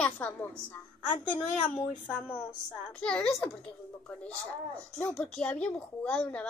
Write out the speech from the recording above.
Famosa. Antes no era muy famosa. Claro, no sé por qué fuimos con ella. No, porque habíamos jugado una